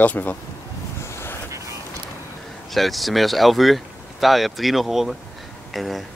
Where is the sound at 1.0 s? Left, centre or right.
Left.